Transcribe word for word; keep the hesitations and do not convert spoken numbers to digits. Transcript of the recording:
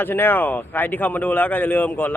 Channel ใครที่เข้ามาดูแล้วก็อย่าลืมกด